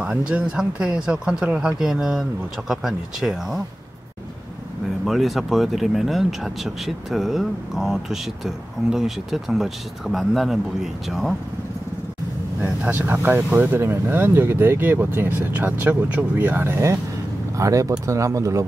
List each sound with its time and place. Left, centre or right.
0.0 s speech: centre
5.0 s speech: centre
12.6 s speech: centre
17.6 s speech: right